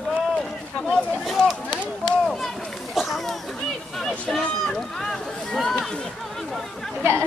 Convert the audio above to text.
Can't wait to get.